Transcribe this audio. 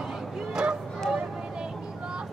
You lost.